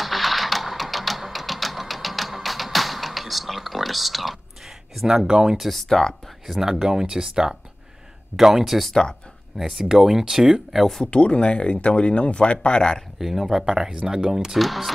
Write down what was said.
He's not going to stop. He's not going to stop. He's not going to stop. Going to stop. Né? Esse going to é o futuro, né? Então ele não vai parar. Ele não vai parar. He's not going to.